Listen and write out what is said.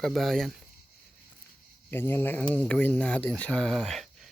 Kabayan. Ganyan lang ang gawin natin sa